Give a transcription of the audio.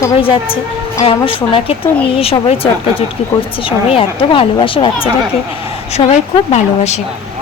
সবাই যাচ্ছে। আর আমার সোনাকে তো নিয়ে সবাই চটকা চটকি করছে, সবাই এত ভালোবাসে বাচ্চাটাকে, সবাই খুব ভালোবাসে।